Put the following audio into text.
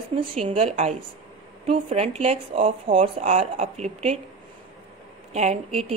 Single eyes. Two front legs of horse are uplifted and it